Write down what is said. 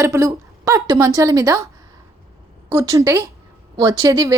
పరుపులు పట్టు మంచాల మీద కూర్చుంటే వచ్చేది.